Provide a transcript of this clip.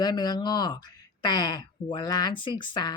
เนื้องอก แต่หัวล้านซีกซ้